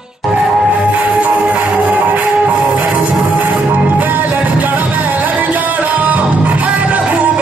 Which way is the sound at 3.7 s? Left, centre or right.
Right.